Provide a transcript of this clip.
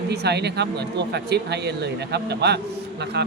ที่ใช้นะครับเหมือนตัว flagship high-end เลยนะครับ แต่ว่าราคา